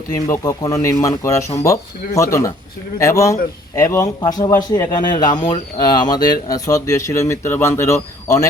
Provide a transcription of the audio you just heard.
প্রতিবিম্ব কখনো নির্মাণ করা সম্ভব হতো না। এবং পাশাপাশি এখানে রামুর আমাদের শ্রদ্ধেয় শিলমিত্র বান্তেরও অনেক।